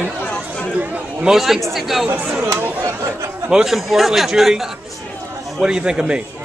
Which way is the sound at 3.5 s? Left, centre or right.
Centre.